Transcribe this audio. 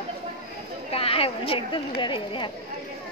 कहाँ आयो भने एकदम गएर हेरे।